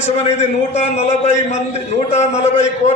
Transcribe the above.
అనేది 140 మంది 140 కోట్ల.